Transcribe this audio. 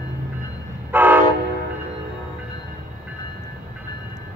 (no speech)